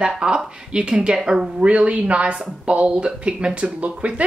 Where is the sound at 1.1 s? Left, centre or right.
Centre.